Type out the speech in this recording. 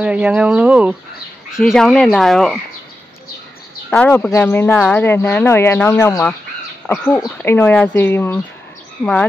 ရန်ကုန်လို့ရေချောင်းနဲ့လာတော့ သားတော်ပုဂံမင်းသားတဲ့ နန်းတော်ရဲ့အနောက်မြောက်မှာ အခုအိမ်တော်ရာစေမှာ။